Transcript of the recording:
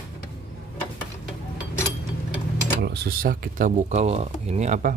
Kalau susah kita buka ini apa?